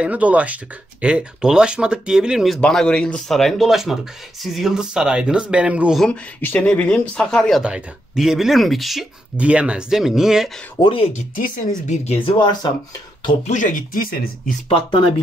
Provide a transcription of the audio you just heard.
Dolaştık. Dolaşmadık diyebilir miyiz? Bana göre Yıldız Sarayı'nı dolaşmadık. Siz Yıldız Saray'dınız, benim ruhum işte ne bileyim Sakarya'daydı. Diyebilir mi bir kişi? Diyemez, değil mi? Niye? Oraya gittiyseniz, bir gezi varsa, topluca gittiyseniz ispatlanabilir.